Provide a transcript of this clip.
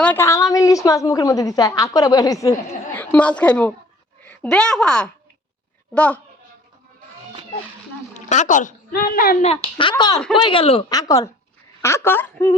এবার আলাম ইলিশ মাছ মুখের মধ্যে দিছে, আকরে বয়ে রইছে, মাছ খাইবো। দে আফা দ আকর। না না না। আকর কই গেল? আকর আকর।